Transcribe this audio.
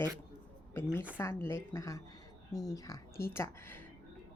เป็นมีดสั้นเล็กนะคะ นี่ค่ะที่จะ